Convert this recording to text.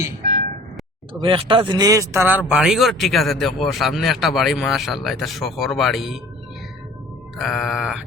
তবে একটা জিনিস, তারার বাড়িঘর ঠিক আছে, দেখো সামনে একটা বাড়ি, মাশাআল্লাহ, এটা শহর বাড়ি। তা।